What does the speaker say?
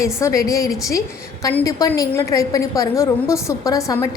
பாயசம் ready ஆகிடுச்சு. கண்டிப்பாக நீங்களும் ட்ரை பண்ணி பாருங்கள். ரொம்ப சூப்பராக செம.